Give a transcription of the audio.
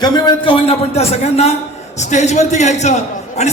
कमी वेळेत का होईना, पण त्या सगळ्यांना स्टेजवरती घ्यायचं आणि.